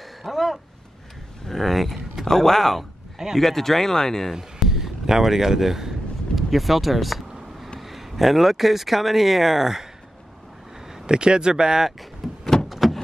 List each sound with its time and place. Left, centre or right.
0.3 s speech: centre
2.2 s speech: centre
4.3 s a sound: centre
6.5 s speech: centre
11.1 s speech: right
12.2 s door: centre
12.6 s a sound: centre